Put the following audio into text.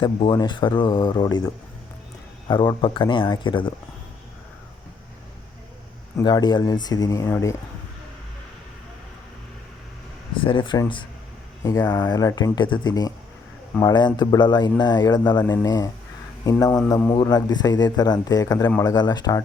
Bhubaneswar road ಇದು. ಆ road ಪಕ್ಕನೇ ಹಾಕಿರೋದು. ಗಾಡಿಯಲ್ಲಿ ನಿಲ್ಲಿಸಿದ್ದೀನಿ ನೋಡಿ. ಸರಿ ಫ್ರೆಂಡ್ಸ್, ಈಗ ಎಲ್ಲ ಟೆಂಟ್ ಎತ್ತುತ್ತೀನಿ. ಮಳೆ ಅಂತೂ ಬಿಡಲ್ಲ ಇನ್ನೂ, ಹೇಳಿದ್ನಲ್ಲ ನಿನ್ನೆ, ಇನ್ನೂ ಒಂದು 3-4 ದಿವಸ ಇದೇ ಥರ ಅಂತೆ. ಯಾಕಂದರೆ ಮಳೆಗಾಲ ಸ್ಟಾರ್ಟ್.